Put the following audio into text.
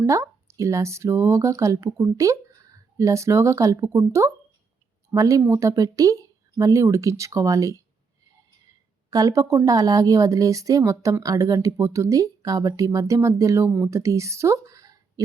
ఇలా స్లోగా కలుపుకుంటూ మళ్ళీ మూత పెట్టి మళ్ళీ ఉడికించుకోవాలి. కలపకుండా అలాగే వదిలేస్తే మొత్తం అడుగంటిపోతుంది. కాబట్టి మధ్య మధ్యలో మూత తీస్తూ.